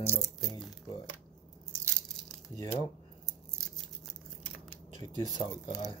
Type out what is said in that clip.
Thingy, but yep. Check this out, guys.